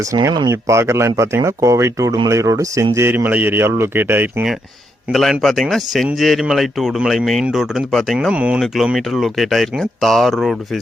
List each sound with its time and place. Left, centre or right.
0.0 s speech: right
3.2 s speech: right
3.5 s speech: right
5.1 s speech: centre
7.9 s speech: centre
8.3 s speech: right
8.5 s speech: centre